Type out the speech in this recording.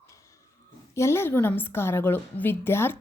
ಎಲ್ಲರಿಗೂ ನಮಸ್ಕಾರಗಳು. ವಿದ್ಯಾರ್ಥಿ.